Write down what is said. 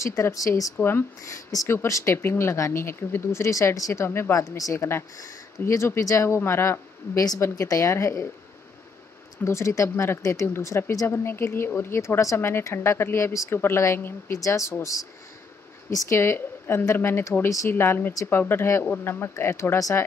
तरफ से इसको हम इसके ऊपर स्टेपिंग लगानी है, क्योंकि दूसरी साइड से तो हमें बाद में सेकना है। तो ये जो पिज़्ज़ा है वो हमारा बेस बन के तैयार है। दूसरी तब मैं रख देती हूँ दूसरा पिज़्ज़ा बनने के लिए। और ये थोड़ा सा मैंने ठंडा कर लिया, अब इसके ऊपर लगाएंगे हम पिज़्ज़ा सॉस। इसके अंदर मैंने थोड़ी सी लाल मिर्ची पाउडर है और नमक थोड़ा सा।